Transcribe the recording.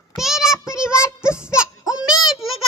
तेरा परिवार तुझसे उम्मीद।